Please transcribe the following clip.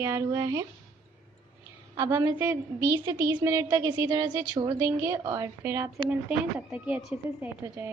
तैयार हुआ है। अब हम इसे 20 से 30 मिनट तक इसी तरह से छोड़ देंगे और फिर आपसे मिलते हैं, तब तक ये अच्छे से सेट हो जाएगा।